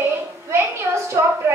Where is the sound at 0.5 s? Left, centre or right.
Right.